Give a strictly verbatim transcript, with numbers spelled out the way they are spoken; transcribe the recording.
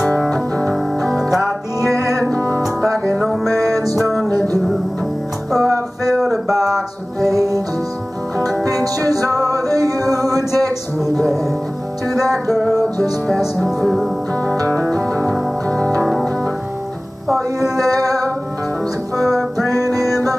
I caught the end like an old man's known to do. Oh, I filled a box with pages, pictures of the you. It takes me back to that girl just passing through. All you left was a footprint in the